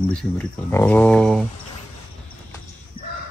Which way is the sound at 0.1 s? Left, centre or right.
Centre.